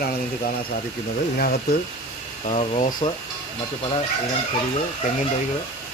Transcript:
ആണ് നിങ്ങൾക്ക് കാണാൻ സാധിക്കുന്നത്. ഇതിനകത്ത് റോസ്, മറ്റു പല ഇനം ചെടികൾ, തെങ്ങിൻ തൈകൾ.